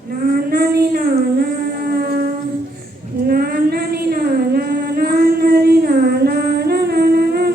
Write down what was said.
నాన్నని నానా, నాన్నని నానా, నాన్నని నానా, నాన్న.